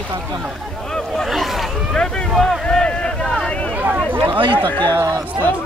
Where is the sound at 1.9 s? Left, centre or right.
Centre.